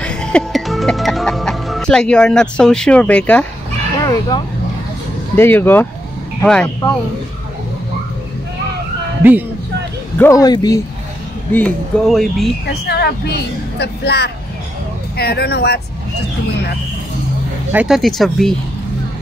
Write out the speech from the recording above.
It's like you are not so sure, Becca. There we go. There you go. Why? Bone. B. Go away, B. B. Go away, B. That's not a bee. It's a fly. And I don't know what's just doing that. I thought it's a bee.